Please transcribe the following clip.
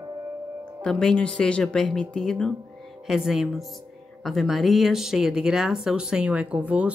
Também nos seja permitido, rezemos. Ave Maria, cheia de graça, o Senhor é convosco.